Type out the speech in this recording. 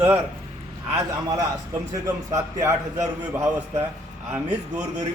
तर आज आम्हाला कमसे कम 7 ते 8 हजार रुपये भाव असता. आम्हीच गोरगरीब.